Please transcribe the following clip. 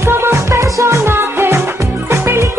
Como un personaje de película.